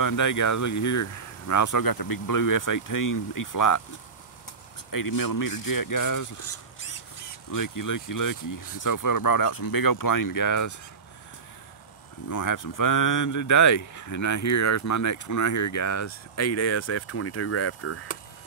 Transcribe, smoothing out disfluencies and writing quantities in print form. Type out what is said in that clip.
Fun day, guys. Look at here. I also got the big blue F-18 E-Flite 80 millimeter jet, guys. Looky, looky, looky. This old fella brought out some big old planes, guys. I'm gonna have some fun today. And right here, there's my next one right here, guys. 8S F-22 Raptor.